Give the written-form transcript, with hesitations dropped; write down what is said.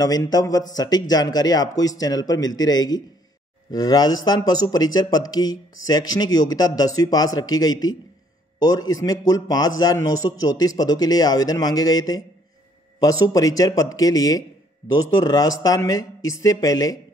नवीनतम व सटीक जानकारी आपको इस चैनल पर मिलती रहेगी। राजस्थान पशु परिचर पद की शैक्षणिक योग्यता 10वीं पास रखी गई थी और इसमें कुल 5934 पदों के लिए आवेदन मांगे गए थे। पशु परिचर पद के लिए दोस्तों राजस्थान में इससे पहले